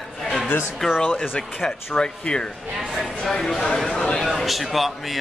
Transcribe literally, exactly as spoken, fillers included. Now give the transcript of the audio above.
This girl is a catch right here. She bought me